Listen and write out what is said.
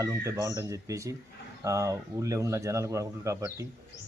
ఉంటే బాగుంటుందని చెప్పేసి ఊళ్ళో ఉన్న జనాలు కూడా అనుకుంటారు కాబట్టి.